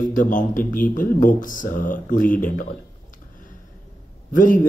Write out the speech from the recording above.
The mountain people books to read and all. Very,